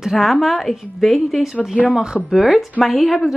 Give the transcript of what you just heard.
Drama. Ik weet niet eens wat hier allemaal gebeurt. Maar hier heb ik